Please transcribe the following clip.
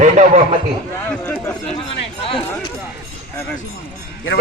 రెండవ బహుమతి.